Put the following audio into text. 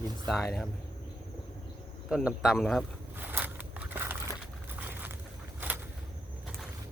ดินทรายนะครับ ต้นต่ำๆนะครับ